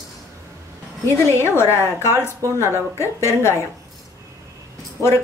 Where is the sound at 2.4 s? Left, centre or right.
Right.